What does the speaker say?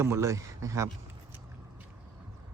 หมดเลยนะครับ